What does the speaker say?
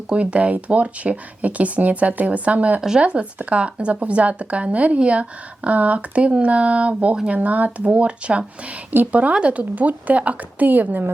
Ідей, творчі якісь ініціативи. Саме жезли — це така заповзята така енергія, активна, вогняна, творча. І порада тут: будьте активними.